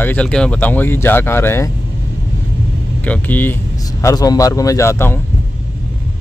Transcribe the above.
आगे चल के मैं बताऊंगा कि जा कहाँ रहे हैं, क्योंकि हर सोमवार को मैं जाता हूँ।